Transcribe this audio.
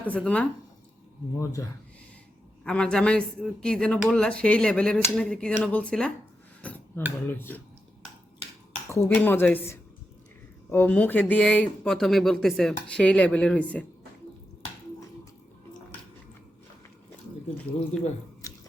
লাগতেছে তোমার? মজা। আমার জামাই কি যেন বললা, সেই লেভেলের হয়েছে নাকি কি যেন বলছিলা? না, ভালো হয়েছে। খুবই মজা হয়েছে। ও মুখে দিয়েই প্রথমে বলতেছে সেই লেভেলের হয়েছে। একটু ঝোল দিবা?